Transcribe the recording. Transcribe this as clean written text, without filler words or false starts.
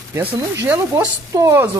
Pensa num gelo gostoso.